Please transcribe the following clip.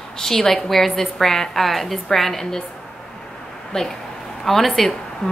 She like wears this brand and this, like, I want to say